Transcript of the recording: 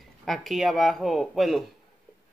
Aquí abajo, bueno,